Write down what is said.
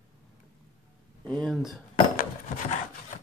And